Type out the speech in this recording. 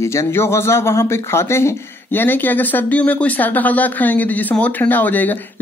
जो ग़िज़ा वहाँ पे खाते हैं, यानी कि अगर सर्दियों में कोई सर्द ग़िज़ा खाएंगे तो जिस्म और ठंडा हो जाएगा।